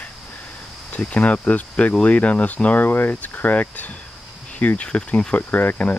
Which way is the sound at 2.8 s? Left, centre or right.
Left.